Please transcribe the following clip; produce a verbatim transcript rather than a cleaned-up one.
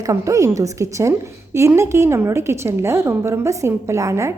Welcome to Indu's Kitchen. இன்றைக்கி நம்மளோட கிச்சனில் ரொம்ப ரொம்ப சிம்பிளான